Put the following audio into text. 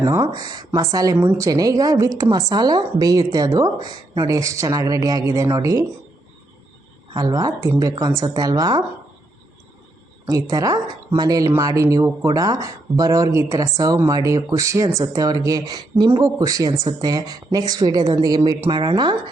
ನಾನು ಮಸಾಲೆ ಮುಂಚೆನೇ ಈಗ ವಿತ್ ಮಸಾಲ ಬೇಯುತ್ತೆ ಅದು. ನೋಡಿ, ಎಷ್ಟು ಚೆನ್ನಾಗಿ ರೆಡಿಯಾಗಿದೆ ನೋಡಿ ಅಲ್ವಾ? ತಿನ್ನಬೇಕು ಅನಿಸುತ್ತೆ ಅಲ್ವಾ? ಈ ಥರ ಮನೇಲಿ ಮಾಡಿ ನೀವು ಕೂಡ ಬರೋರ್ಗೆ ಈ ಥರ ಸರ್ವ್ ಮಾಡಿ, ಖುಷಿ ಅನಿಸುತ್ತೆ ಅವ್ರಿಗೆ, ನಿಮಗೂ ಖುಷಿ ಅನಿಸುತ್ತೆ. ನೆಕ್ಸ್ಟ್ ವೀಡಿಯೋದೊಂದಿಗೆ ಮೀಟ್ ಮಾಡೋಣ.